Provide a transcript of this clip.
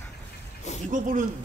누가 보는.